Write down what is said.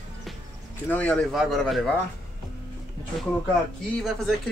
Que não ia levar, agora vai levar. A gente vai colocar aqui e vai fazer aquele